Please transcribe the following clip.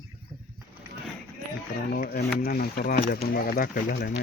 मित्रांनो, MM नानांचा राजा पण बघा दाखल झालाय.